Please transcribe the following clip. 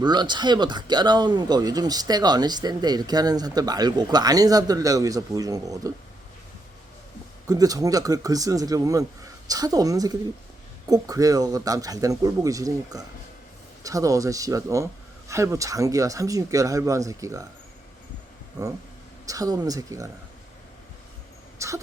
물론 차에 뭐 다 껴나온 거 요즘 시대가 어느 시대인데 이렇게 하는 사람들 말고 그 아닌 사람들을 내가 위해서 보여주는 거거든. 근데 정작 그 글 쓰는 새끼를 보면 차도 없는 새끼들이 꼭 그래요. 남 잘 되는 꼴 보기 싫으니까. 차도 어서 씨발 할부 장기야 36개월 할부한 새끼가 차도 없는 새끼가 나. 차도.